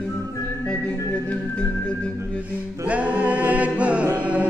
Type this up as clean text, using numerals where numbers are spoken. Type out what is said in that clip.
Blackbird.